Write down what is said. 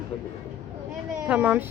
Evet. Tamam.